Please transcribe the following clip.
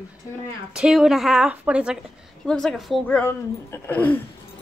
2.5. 2.5, but he looks like a full-grown.